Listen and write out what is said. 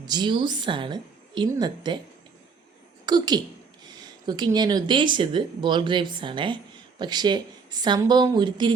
ജ്യൂസാണ് ഇന്നത്തെ കുക്കിംഗ്. ഞാൻ ഉദ്ദേശിച്ചത് ബോൾ ഗ്രേപ്സ് ആണേ. പക്ഷേ സംഭവം ഉരുത്തിരി.